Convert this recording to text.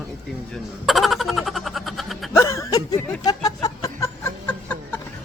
Itim dyan, oh. Bakit?